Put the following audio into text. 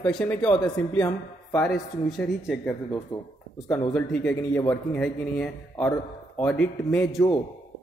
Inspection में क्या होता है, सिंपली हम फायर एक्सटिंग्विशर ही चेक करते हैं दोस्तों, उसका नोजल ठीक है कि नहीं, ये वर्किंग है कि नहीं है। और ऑडिट में जो